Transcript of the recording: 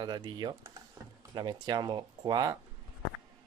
Da Dio. La mettiamo qua.